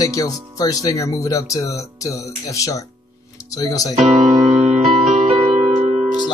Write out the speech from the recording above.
Take your first finger and move it up to F sharp. So you're gonna say.